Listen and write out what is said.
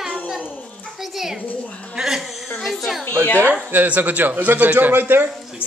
Right there. For Miss Sophia. Right there? Yeah, that's Uncle Joe. Is Uncle Joe right there?